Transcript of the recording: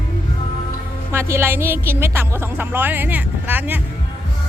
มาทีไรนี่กินไม่ต่ำกว่า200-300เลยเนี่ย ร้านเนี้ย